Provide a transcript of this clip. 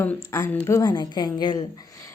அன்பு வணக்கங்கள்.